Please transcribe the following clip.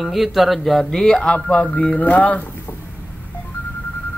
Tinggi terjadi apabila.